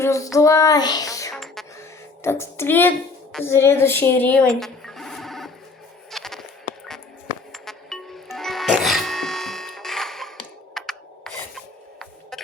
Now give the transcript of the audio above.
Плюс 2. Так, следующий рівень.